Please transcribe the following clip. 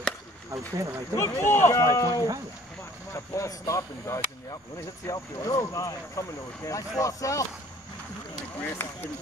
I was standing right there. Good ball! That's why I thought you had it. That ball stopping, guys, in the outfield. When it hits the outfield, it's coming to a damn stop. Nice ball, Sal. The grass is pretty.